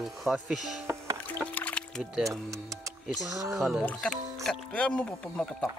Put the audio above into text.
Koi fish with its colors.